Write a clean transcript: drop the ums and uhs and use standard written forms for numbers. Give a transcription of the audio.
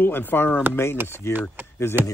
And firearm maintenance gear is in here.